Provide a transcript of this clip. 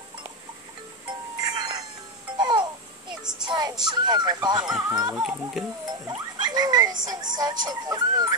Oh, it's time she had her bottle. Looking good. Lulu is in such a good mood.